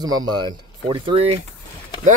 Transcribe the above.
My mind. 43.